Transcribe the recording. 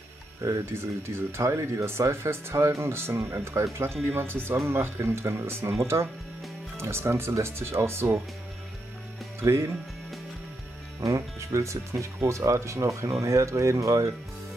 Diese Teile, die das Seil festhalten, das sind drei Platten, die man zusammen macht. Innen drin ist eine Mutter. Das Ganze lässt sich auch so drehen. Ich will es jetzt nicht großartig noch hin und her drehen, weil